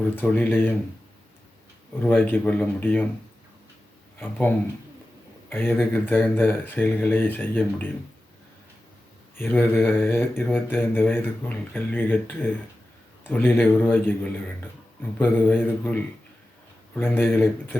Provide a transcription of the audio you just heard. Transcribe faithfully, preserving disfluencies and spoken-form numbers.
ஒரு தொழிலையும் உருவாக்கி கொள்ள முடியும். அப்போ வயதுக்கு தகுந்த செயல்களை செய்ய முடியும். இருபது இருபத்தைந்து வயதுக்குள் கல்வி கற்று தொழிலை உருவாக்கி கொள்ள வேண்டும். முப்பது வயதுக்குள் குழந்தைகளை.